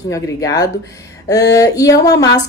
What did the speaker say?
Agregado. E é uma máscara.